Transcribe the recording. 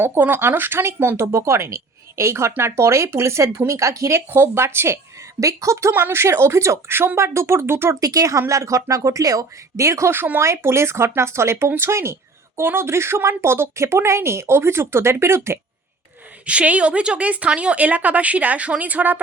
কোনো আনুষ্ঠানিক মন্তব্য করেনি। এই ঘটনার পরে পুলিশের ভূমিকা ঘিরে ক্ষোভ বাড়ছে। বিক্ষুব্ধ মানুষের অভিযোগ, সোমবার দুপুর 2টোর দিকে হামলার ঘটনা ঘটলেও দীর্ঘ সময় পুলিশ ঘটনাস্থলে পৌঁছয়নি, কোনো দৃশ্যমান পদক্ষেপও নেয়নি অভিযুক্তদের বিরুদ্ধে। সেই অভিযোগে স্থানীয় এলাকাবাসীরা শনিছড়া।